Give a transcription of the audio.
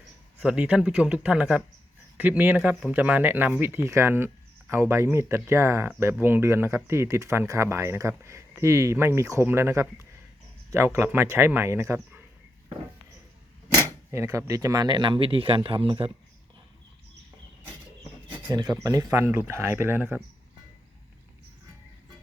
สวัสดีท่านผู้ชมทุกท่านนะครับ คลิปนี้นะครับผมจะมาแนะนำวิธีการเอาใบมีดตัดหญ้าแบบวงเดือนนะครับ ที่ติดฟันคาบ่ายนะครับ ที่ไม่มีคมแล้วนะครับ จะเอากลับมาใช้ใหม่นะครับ นี่นะครับเดี๋ยวจะมาแนะนำวิธีการทำนะครับ นี่นะครับ อันนี้ฟันหลุดหายไปแล้วนะครับ